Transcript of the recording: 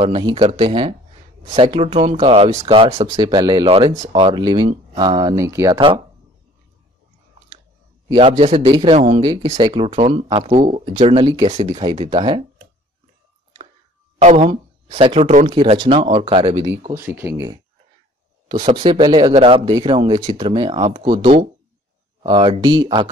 नहीं करते हैं। साइक्लोट्रॉन का आविष्कार सबसे पहले लॉरेंस और लिविंग ने किया था। ये आप जैसे देख रहे होंगे कि साइक्लोट्रॉन आपको जर्नली कैसे दिखाई देता है। अब हम साइक्लोट्रॉन की रचना और कार्यविधि को सीखेंगे। तो सबसे पहले अगर आप देख रहे होंगे चित्र में आपको दो डी आकार।